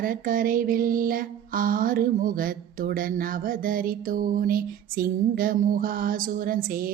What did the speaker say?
அரக்கரை வெல்ல ஆறு முகத்துடன் அவதரித்தோனே. சிங்கமுகாசுரன்.